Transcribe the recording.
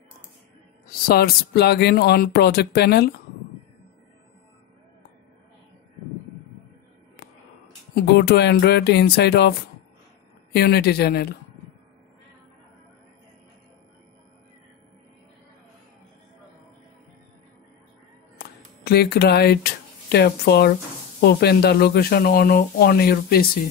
Search plugin on project panel. Go to Android inside of Unity channel. Click right tab for open the location on your PC.